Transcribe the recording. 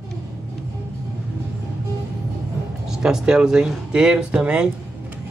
Os castelos aí inteiros também.